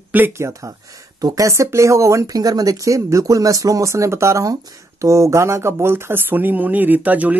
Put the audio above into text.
Play किया था। तो कैसे प्ले होगा वन फिंगर में देखिए, बिल्कुल मैं स्लो मोशन में बता रहा हूं। तो गाना का बोल था सोनी मोनी रीता जोली।